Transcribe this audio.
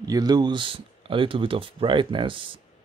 You lose a little bit of brightness.